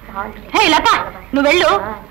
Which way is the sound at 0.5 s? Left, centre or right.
Right.